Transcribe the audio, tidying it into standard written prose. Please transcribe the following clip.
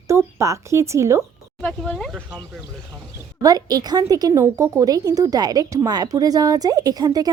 পাখি ছিল। পাখি বললেন? আবার এখান থেকে নৌকো করেই কিন্তু ডাইরেক্ট মায়াপুরে যাওয়া যায়। এখান থেকে।